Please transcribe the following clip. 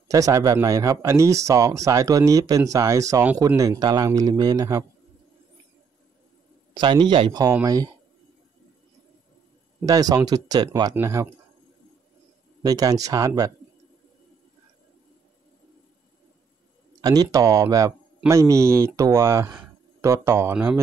ใช้สายแบบไหนครับ อันนี้สายตัวนี้เป็นสาย2 คูณ 1 ตารางมิลลิเมตรนะครับ สายนี้ใหญ่พอไหม ได้ 2.7 วัตต์นะครับ ในการชาร์จแบต อันนี้ต่อแบบไม่มีตัวต่อนะ